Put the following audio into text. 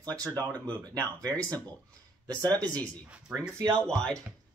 Flexor dominant movement. Now, very simple. The setup is easy. Bring your feet out wide.